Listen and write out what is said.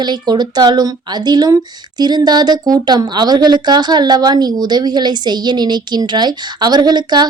கொடுத்தாலும் அதிலும் திருந்தாத கூட்டம். அவர்களுக்காக அல்லவா நீ உதவிகளை செய்ய நினைக்கின்றாய்? அவர்களுக்காக.